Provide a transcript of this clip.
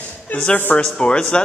This is our first board, so